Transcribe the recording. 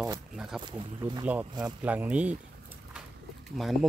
อบนะครับผม ลุ้นรอบนะครับ หลังนี้หมานบ่